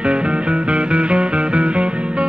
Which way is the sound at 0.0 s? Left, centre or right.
Right.